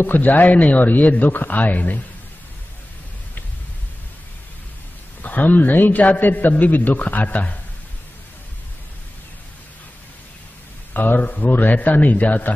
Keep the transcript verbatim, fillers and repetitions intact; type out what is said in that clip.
दुख जाए नहीं और ये दुख आए नहीं। हम नहीं चाहते तब भी, भी दुख आता है और वो रहता नहीं जाता।